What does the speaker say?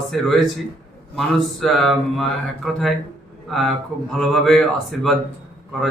রয়েছি। মানুষ এক কথায় খুব ভালোভাবে আশীর্বাদ করার।